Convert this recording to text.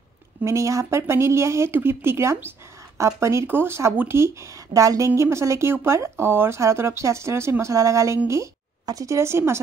मैंने यहाँ पर पनीर लिया है 250 ग्राम्स। आप पनीर को साबुत ही डाल देंगे मसाले के ऊपर और चारों तरफ से अच्छी तरह से मसाला लगा लेंगे। अच्छी तरह से मसाला।